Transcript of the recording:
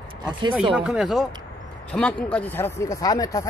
다 키가 셌어. 이만큼에서 저만큼까지 자랐으니까 4m.